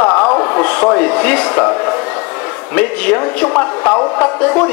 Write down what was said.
Algo só exista mediante uma tal categoria.